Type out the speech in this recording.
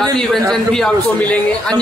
व्यंजन भी आपको मिलेंगे।